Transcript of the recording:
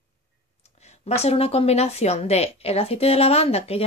Va a ser una combinación de el aceite de lavanda, que ya